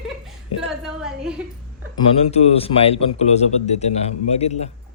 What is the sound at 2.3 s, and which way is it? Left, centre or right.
A man's voice, centre.